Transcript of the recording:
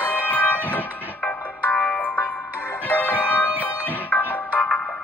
(no speech)